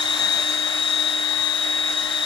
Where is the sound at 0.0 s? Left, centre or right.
Centre.